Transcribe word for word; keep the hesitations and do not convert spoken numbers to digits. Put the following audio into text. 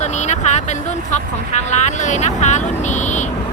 ตัวนี้นะคะเป็นรุ่นท็อปของทางร้านเลยนะคะ รุ่นนี้